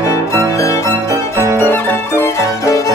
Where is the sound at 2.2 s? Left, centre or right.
Left.